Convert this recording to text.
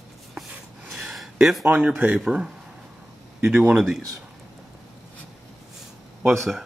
If on your paper you do one of these, what's that?